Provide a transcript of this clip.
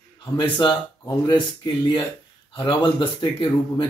हमेशा कांग्रेस के लिए हरावल दस्ते के रूप में।